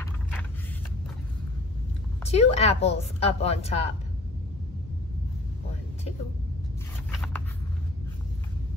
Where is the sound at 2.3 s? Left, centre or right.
Centre.